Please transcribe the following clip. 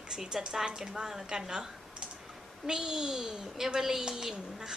สีจัดจ้านกันบ้างแล้วกันเนาะ นี่ Maybelline นะค